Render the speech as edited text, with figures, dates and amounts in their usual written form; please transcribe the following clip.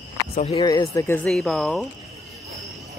So here is the gazebo.